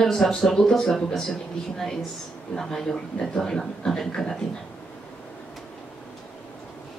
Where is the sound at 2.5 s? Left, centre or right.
Centre.